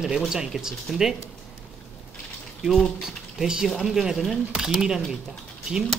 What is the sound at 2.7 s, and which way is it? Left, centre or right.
Speech, centre.